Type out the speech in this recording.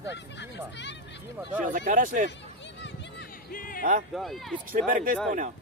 Ще я закараш ли? А? Искаш ли Берг да изпълнява?